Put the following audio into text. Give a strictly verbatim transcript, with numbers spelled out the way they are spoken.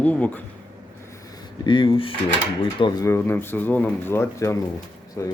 Голубок. І все. Бо і так з виводним сезоном затягнув. Це.